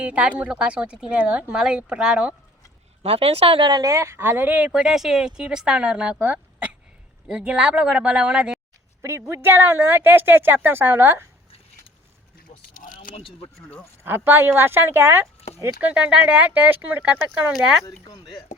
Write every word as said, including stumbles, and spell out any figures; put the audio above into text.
ఈ తాటిముట్ల కోసం వచ్చి తినేది, మళ్ళీ ఇప్పుడు రావడం. మా ఫ్రెండ్స్ వాళ్ళు చూడండి, ఆల్రెడీ కొట్టేసి చూపిస్తా ఉన్నారు నాకు. దీని లోపల కూడా భలే ఉన్నది. ఇప్పుడు ఈ గుజ్జు ఎలా ఉందో టేస్ట్ చేసి చెప్తాం సాములు. మంచిది పట్టినాడు. అబ్బా, ఈ వర్షానికే ఇట్టుకుని తింటాండే టేస్ట్ మూడు కతక్కన ఉంది. సరిగ్గా ఉంది.